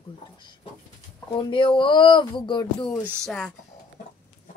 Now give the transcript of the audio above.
Gorducha. Comeu ovo, gorducha.